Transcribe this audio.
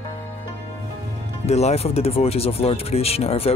The life of the devotees of Lord Krishna are very